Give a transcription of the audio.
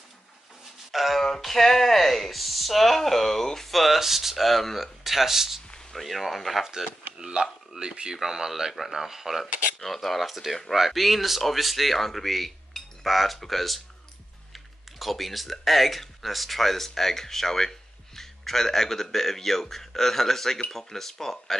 Okay, so first test. You know what, I'm gonna have to loop you around my leg right now. Hold up. You know what that'll have to do. Right, beans obviously aren't gonna be bad because cold beans. The egg, let's try this egg, shall we? Try the egg with a bit of yolk. That looks like you're popping a spot. I